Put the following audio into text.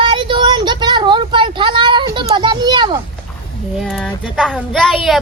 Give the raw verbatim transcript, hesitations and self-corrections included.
મારી જો ને જો પેલા રોડ ઉપર ઉઠા લાવે ને તો મજા નહીં આવે. જતા સમજાય.